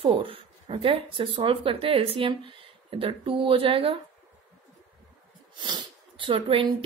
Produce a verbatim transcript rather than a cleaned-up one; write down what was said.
Four. Okay, इसे solve करते हैं, L C M इधर टू हो जाएगा, सो ट्वेंटी।